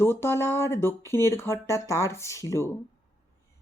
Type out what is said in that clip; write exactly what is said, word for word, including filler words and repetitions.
দোতলার দক্ষিণের ঘরটা তার ছিল।